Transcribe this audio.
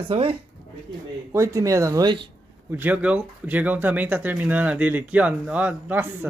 São, hein? 8:30. 8:30 da noite. O Diegão também tá terminando a dele aqui, ó. Nossa.